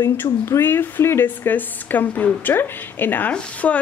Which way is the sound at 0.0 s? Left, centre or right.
Left.